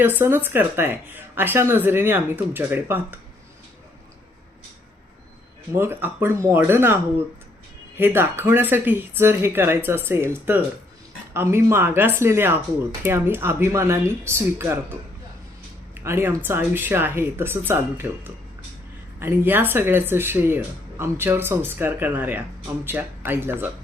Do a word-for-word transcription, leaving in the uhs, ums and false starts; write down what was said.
व्यसनच करताय अशा नजरेने आम्ही तुमच्याकडे पाहतो. मग आपण मॉडर्न आहोत हे दाखवण्यासाठी जर हे करायचं असेल तर आम्ही मागासलेले आहोत हे आम्ही अभिमानाने स्वीकारतो आणि आमचं आयुष्य आहे तसं चालू ठेवतो. आणि या सगळ्याचं श्रेय आमच्यावर संस्कार करणाऱ्या आमच्या आईला जातं.